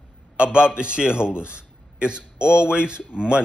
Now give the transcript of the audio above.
About the shareholders. It's always money.